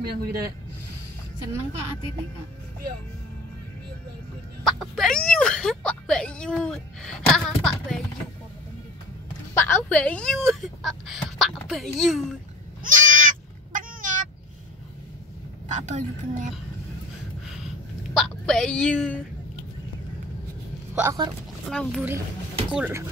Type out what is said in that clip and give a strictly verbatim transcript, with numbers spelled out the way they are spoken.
Yang gue Seneng kok atine kok. Pak Bayu, Pak Bayu, Pak Bayu, Pak Bayu, Pak Bayu. Nyet, penyet. Pak Bayu penyet. Pak Bayu. Kok aku nang mburi kul.